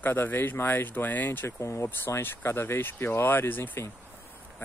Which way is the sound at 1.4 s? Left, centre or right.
Left.